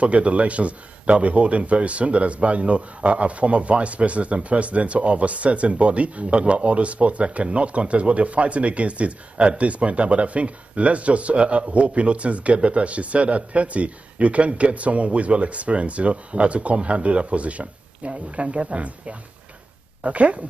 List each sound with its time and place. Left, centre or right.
0.0 s a man's voice: right